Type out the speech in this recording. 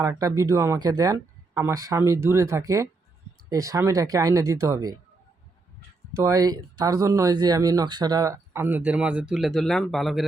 আর একটা ভিডিও আমাকে দেন, আমার স্বামী দূরে থাকে, এই স্বামীটাকে আইনা দিতে হবে। তো তার জন্য এই যে আমি নকশাটা আপনাদের মাঝে তুলে ধরলাম, ভালো করে।